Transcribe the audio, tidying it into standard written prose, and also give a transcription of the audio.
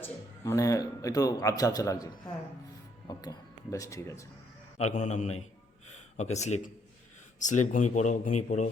মানে একটু আবছা আবছা লাগছে। হ্যাঁ। ওকে, বেশ, ঠিক আছে। আর কোনো নাম নেই। ওকে, স্লিপ স্লিপ, ঘুমিয়ে পড়ো, ঘুমিয়ে পড়ো।